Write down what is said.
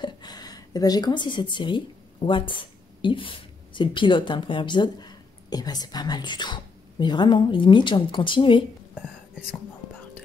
Et ben, j'ai commencé cette série, What If, c'est le pilote, hein, le premier épisode, et ben c'est pas mal du tout. Mais vraiment, limite, j'ai envie de continuer. Est-ce qu'on en parle de